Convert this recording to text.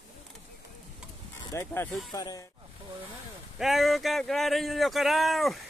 Daí pra tudo para. Pega o galerinha do meu canal.